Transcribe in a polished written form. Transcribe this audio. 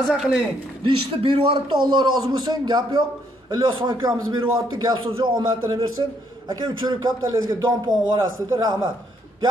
Maza qiling deyishdi, berib yuboribdi, Alloh rozi bo'lsin, gap yo'q. Ilyosxon ukamiz berib yuboribdi, gap so'z yo'q, omadini bersin. Aka, uchirib kaptalingizga dompon yuborasiz dedi, rahmat.